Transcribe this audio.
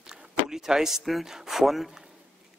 Polytheisten von.